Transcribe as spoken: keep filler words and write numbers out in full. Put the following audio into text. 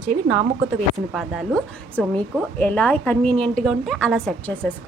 నా ముక్కతో వేసిన పాదాలు. సో మీకు ఎలా కన్వీనియంట్గా ఉంటే అలా సెట్ చేసేసుకో.